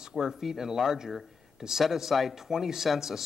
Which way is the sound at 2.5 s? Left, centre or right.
Centre.